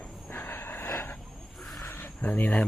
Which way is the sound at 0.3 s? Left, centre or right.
Left.